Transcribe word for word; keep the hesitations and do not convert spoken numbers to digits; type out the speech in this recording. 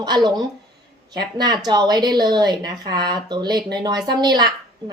อาหลง แคปหน้าจอไว้ได้เลยนะคะ ตัวเลขน้อยๆซ้ำนี่ละ